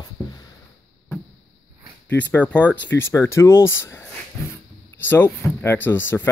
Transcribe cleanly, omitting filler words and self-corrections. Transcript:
Few spare parts, few spare tools. Soap acts as a surfactant.